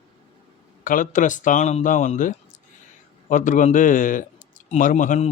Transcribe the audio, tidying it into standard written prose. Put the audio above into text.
களத்திர ஸ்தானம்தான் வந்து ஒருத்தருக்கு வந்து மருமகன்.